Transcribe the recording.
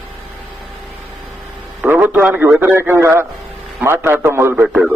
ప్రభుత్వానికి వ్యతిరేకంగా మాట్లాడటం మొదలుపెట్టాడు.